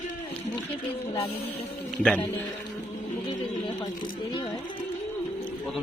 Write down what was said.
বুকের পিসগুলো আগে দিতেছি। দেন। তাহলে বুকের পিসগুলো হয় খুব দেরি হয়।